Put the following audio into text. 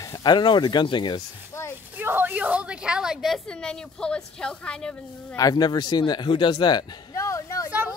I don't know what a gun thing is. Like you hold the cat like this, and then you pull his tail kind of, and then I've never seen that. Who does that? No. Some